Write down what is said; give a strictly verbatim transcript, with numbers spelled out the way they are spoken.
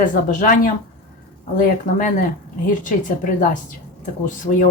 За бажанням, але, як на мене, гірчиця придасть таку свою.